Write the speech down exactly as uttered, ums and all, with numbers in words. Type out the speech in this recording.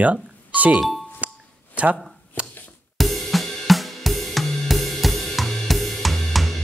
시작!